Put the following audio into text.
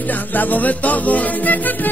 Han dado de todo.